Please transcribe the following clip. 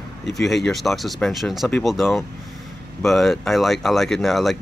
If you hate your stock suspension, some people don't, but I like it now. I like